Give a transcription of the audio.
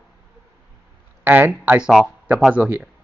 And I solve the puzzle here.